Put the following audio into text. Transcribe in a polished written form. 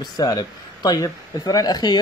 بالسالب. طيب، الفرع الأخير.